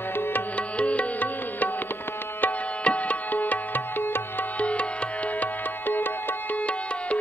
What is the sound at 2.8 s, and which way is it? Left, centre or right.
Music, left.